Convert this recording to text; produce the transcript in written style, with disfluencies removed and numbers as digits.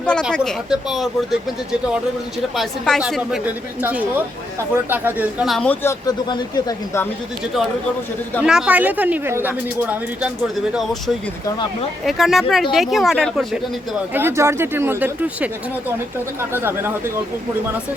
বলা থাকে। হাতে পাওয়ার পরে দেখবেন যে যেটা অর্ডার করেছেন সেটা পাইছেন, তারপর পাইছেন কিনা। ডেলিভারি চার্জ সহ তারপরে টাকা দিয়ে দেন। কারণ আমিও তো একটা দোকানের ক্রেতা, কিন্তু আমি যদি যেটা অর্ডার করবো সেটা যদি না পাইলে তো নিবেন না। তাহলে আমি নিবো না, আমি রিটার্ন করে দেবো, এটা অবশ্যই কিন্তু। কারণ আপনারা এ কারণে আপনারা দেখে যেটা মন চায় আপনি অর্ডার করবেন। সেটা নিতে পারবেন। এই যে জর্জেটের মধ্যে টু শেড। এখানে হয়তো অনেকটা হয়তো কাটা যাবে না, হয়তো অল্প পরিমাণ আছে।